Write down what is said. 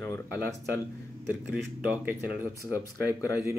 आला असाल तर क्रिश टॉक या चॅनल सबस्क्राईब करा.